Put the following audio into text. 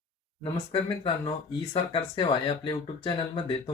नमस्कार मित्रांनो, ई सरकार सेवा या आपल्या यूट्यूब चॅनलमध्ये.